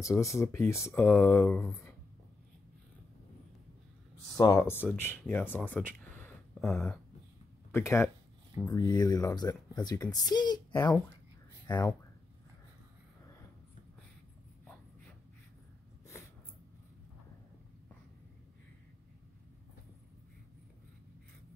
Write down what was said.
So this is a piece of sausage. Yeah, sausage. The cat really loves it, as you can see. Ow. Ow.